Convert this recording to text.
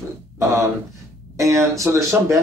And so there's some benefit.